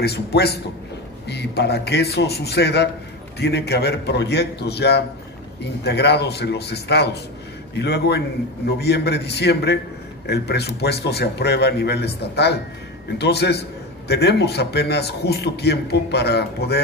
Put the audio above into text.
Presupuesto. Y para que eso suceda, tiene que haber proyectos ya integrados en los estados. Y luego en noviembre, diciembre, el presupuesto se aprueba a nivel estatal. Entonces, tenemos apenas justo tiempo para poder.